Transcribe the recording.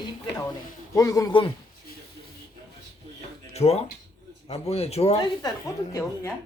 이쁘게 나오네. 꼬미 꼬미 꼬미. 좋아? 안 보냐 좋아? 저기다 꽂을 데 없냐?